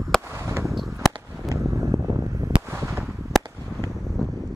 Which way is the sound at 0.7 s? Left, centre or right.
Centre.